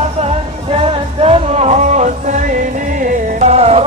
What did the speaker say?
جد الحسين.